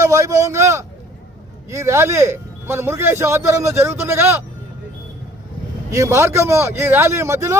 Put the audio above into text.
వైభవంగా ఈ ర్యాలీ మన మురుగేష్ ఆధ్వర్యంలో జరుగుతుండగా ఈ మార్గము, ఈ ర్యాలీ మధ్యలో.